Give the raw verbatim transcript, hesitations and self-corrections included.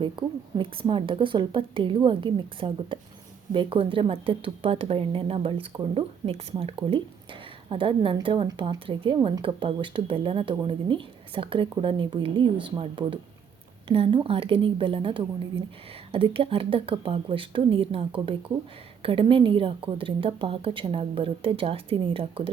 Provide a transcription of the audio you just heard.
ಬೇಕು. ಮಿಕ್ಸ್ ಮಾಡಿದಾಗ ಸ್ವಲ್ಪ ತೆಳುವಾಗಿ ಮಿಕ್ಸ್ ಆಗುತ್ತೆ. ಬೇಕು ಅಂದರೆ ಮತ್ತೆ ತುಪ್ಪ ಅಥವಾ ಎಣ್ಣೆನ ಬಳಸ್ಕೊಂಡು ಮಿಕ್ಸ್ ಮಾಡ್ಕೊಳ್ಳಿ. ಅದಾದ ನಂತರ ಒಂದು ಪಾತ್ರೆಗೆ ಒಂದು ಕಪ್ ಆಗುವಷ್ಟು ಬೆಲ್ಲನ ತೊಗೊಂಡಿದ್ದೀನಿ. ಸಕ್ಕರೆ ಕೂಡ ನೀವು ಇಲ್ಲಿ ಯೂಸ್ ಮಾಡ್ಬೋದು. ನಾನು ಆರ್ಗ್ಯಾನಿಕ್ ಬೆಲ್ಲನ ತೊಗೊಂಡಿದ್ದೀನಿ. ಅದಕ್ಕೆ ಅರ್ಧ ಕಪ್ ಆಗುವಷ್ಟು ನೀರನ್ನ ಹಾಕೋಬೇಕು. ಕಡಿಮೆ ನೀರು ಹಾಕೋದ್ರಿಂದ ಪಾಕ ಚೆನ್ನಾಗಿ ಬರುತ್ತೆ, ಜಾಸ್ತಿ ನೀರು ಹಾಕಿದ್ರೆ.